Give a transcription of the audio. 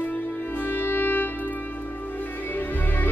(no speech)